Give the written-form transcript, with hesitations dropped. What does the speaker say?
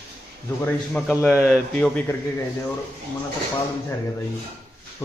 जो कर इसमें कल पीओपी करके गए थे और मैंने तरपाल बिछा गया था ये। तो।